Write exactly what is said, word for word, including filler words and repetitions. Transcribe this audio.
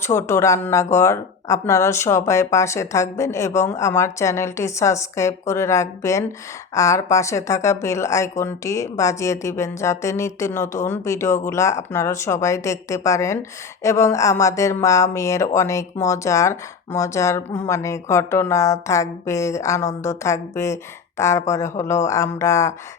ছোট রান্নাঘর। আপনারা সবাই পাশে থাকবেন এবং আমার চ্যানেলটি সাবস্ক্রাইব করে রাখবেন আর পাশে থাকা বেল আইকনটি বাজিয়ে দিবেন, যাতে নিত্য নতুন ভিডিওগুলো আপনারা সবাই দেখতে পারেন। এবং আমাদের মা মেয়ের অনেক মজার মজার মানে ঘটনা থাকবে, আনন্দ থাকবে। তারপরে হলো আমরা।